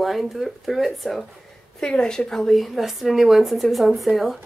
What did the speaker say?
Line through it, so figured I should probably invest in a new one since it was on sale.